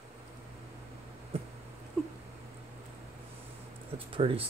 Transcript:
That's pretty.